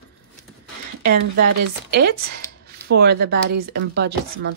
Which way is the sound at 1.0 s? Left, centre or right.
Right.